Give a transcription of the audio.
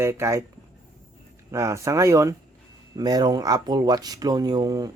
Kahit sa ngayon, merong Apple Watch clone yung